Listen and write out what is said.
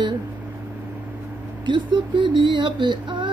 Kisa pini ape.